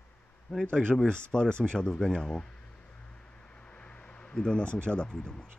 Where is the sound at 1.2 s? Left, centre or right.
Centre.